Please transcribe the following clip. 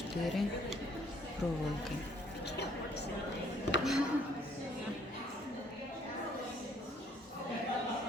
Чотири провулки.